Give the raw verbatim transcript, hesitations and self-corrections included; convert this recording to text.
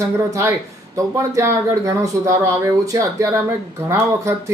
સંગ્રહ થાય તો પણ ત્યાં આગળ ઘણો સુધારો આવે એવું છે. અત્યારે અમે ઘણા વખતથી.